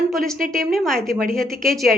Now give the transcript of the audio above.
પોલીસની ટીમને માહિતી મળી હતી કે